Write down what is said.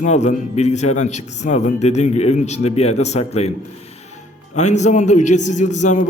Alın, bilgisayardan çıktısını alın. Dediğim gibi evin içinde bir yerde saklayın. Aynı zamanda ücretsiz yıldızname.